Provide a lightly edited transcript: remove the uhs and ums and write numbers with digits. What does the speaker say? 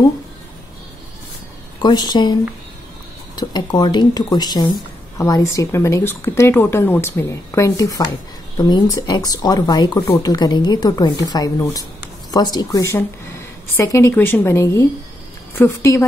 Question, तो according to question हमारी statement बनेगी उसको कितने टोटल नोट्स मिले, 25। तो मीन्स x और y को टोटल करेंगे तो 25 notes. First equation. Second equation बनेगी 50।